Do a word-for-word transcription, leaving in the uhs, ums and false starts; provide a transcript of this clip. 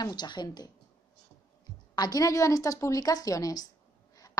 A mucha gente. ¿A quién ayudan estas publicaciones?